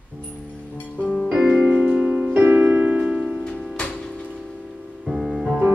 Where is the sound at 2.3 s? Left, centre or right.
Right.